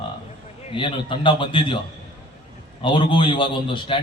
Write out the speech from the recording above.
ಏನು ತಂಡ ಬಂದಿದೆಯೋ ಅವ್ರಿಗೂ ಇವಾಗ ಒಂದು ಸ್ಟ್ಯಾಂಡ್.